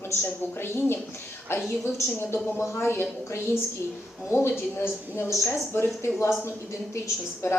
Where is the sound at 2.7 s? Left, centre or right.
Left.